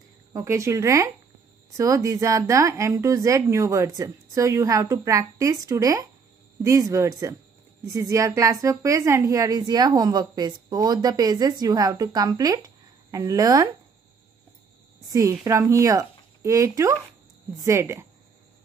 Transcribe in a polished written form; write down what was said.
Okay children, so these are the M to Z new words. So you have to practice today these words. This is your classwork page and here is your homework page. Both the pages you have to complete and learn. See from here A to Z.